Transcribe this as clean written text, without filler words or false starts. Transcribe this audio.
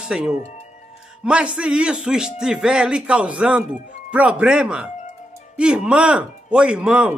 Senhor. Mas se isso estiver lhe causando problema, irmã ou irmão,